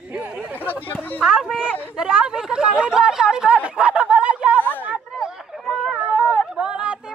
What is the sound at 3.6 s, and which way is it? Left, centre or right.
Snicker, right.